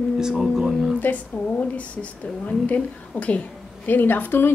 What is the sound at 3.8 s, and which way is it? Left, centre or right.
Speech, left.